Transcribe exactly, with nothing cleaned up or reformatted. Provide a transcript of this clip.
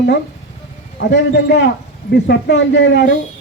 ఉన్నాం. అదేవిధంగా బి స్వప్న అంజయ్య గారు.